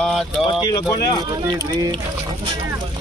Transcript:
5, 10, 25, 30.